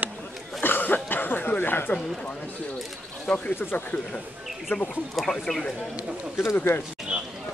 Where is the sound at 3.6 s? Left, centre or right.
Left.